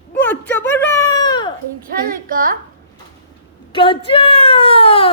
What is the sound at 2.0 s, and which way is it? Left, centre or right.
Speech, right.